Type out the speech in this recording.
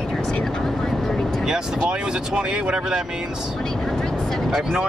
Yes, the volume is at 28, whatever that means. I have no